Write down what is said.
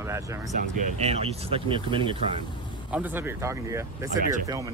That, Sounds good. And are you suspecting me of committing a crime? I'm just up here talking to you. They said you were filming.